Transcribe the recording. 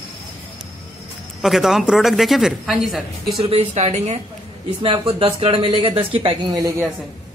Okay, तो हम product देखें फिर। हाँ जी सर, 20 रुपये स्टार्टिंग है। इसमें आपको 10 कलर मिलेगा, 10 की पैकिंग मिलेगी ऐसे।